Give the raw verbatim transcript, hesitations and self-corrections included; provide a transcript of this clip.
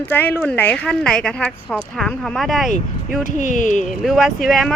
ใจรุ่นไหนคันไหนก็ทักสอบถามเขามาได้อยู่ที่หรือว่าสิแวะมา